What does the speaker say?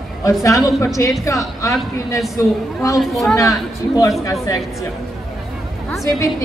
Od samog početka aktivne su folklorna i horska sekcija. Svi bitni